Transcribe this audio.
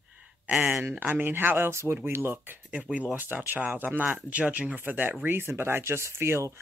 And I mean, how else would we look if we lost our child? I'm not judging her for that reason, but I just feel